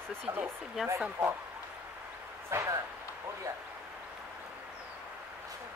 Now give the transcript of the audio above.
Ceci dit, c'est bien sympa.